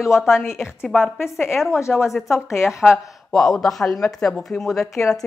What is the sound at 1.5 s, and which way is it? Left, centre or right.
A woman's voice, centre.